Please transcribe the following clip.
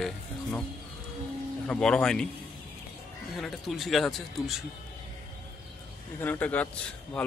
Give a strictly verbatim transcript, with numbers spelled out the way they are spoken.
এখনো এখনো বড় হয়নি। এখানে একটা তুলসী গাছ আছে, তুলসী। এখানে একটা গাছ ভালো।